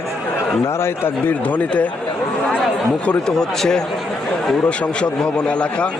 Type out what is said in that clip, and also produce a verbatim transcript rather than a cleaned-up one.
নারায় তাকবীর ধ্বনিতে মুখরিত হচ্ছে পৌর সংসদ ভবন এলাকা।